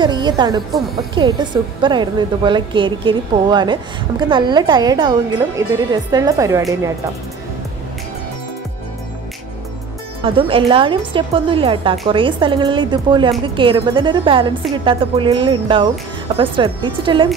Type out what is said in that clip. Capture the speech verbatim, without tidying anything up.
ചെറിയ തണുപ്പും ഒക്കെ ആയിട്ട് സൂപ്പറായിരുന്നു ഇതുപോലെ കയറി കയറി പോവാൻ. നമുക്ക് നല്ല ടയേർഡാവുമെങ്കിലും ഇതൊരു രസമുള്ള പരിപാടി തന്നെയാണ് കേട്ടോ. അതും എല്ലാവരും സ്റ്റെപ്പൊന്നും ഇല്ല കേട്ടോ. കുറേ സ്ഥലങ്ങളിൽ ഇതുപോലെ നമുക്ക് കയറുമ്പോൾ തന്നെ ഒരു ബാലൻസ് കിട്ടാത്ത പോലെയെല്ലാം ഉണ്ടാവും. അപ്പോൾ ശ്രദ്ധിച്ചിട്ടെല്ലാം.